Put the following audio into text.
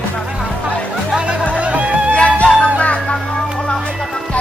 เยี่ยมยอดมากๆครับพวกเราให้กำลังใจ